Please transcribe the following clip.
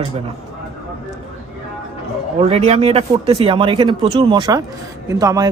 আসবে না। অলরেডি আমি এটা করতেছি, আমার এখানে প্রচুর মশা, কিন্তু আমাকে।